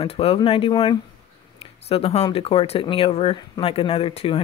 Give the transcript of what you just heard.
$12.91. So the home decor took me over like another $200.